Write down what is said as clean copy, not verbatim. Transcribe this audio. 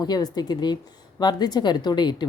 വ്യവസ്ഥയ്ക്കെതിരെയും വർദ്ധിച്ച കരുത്തോടെ ഏറ്റുമുട്ടും.